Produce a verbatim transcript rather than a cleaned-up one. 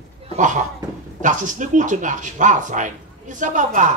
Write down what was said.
Haha, das ist eine gute Nachricht. Wahr sein. Ist aber wahr.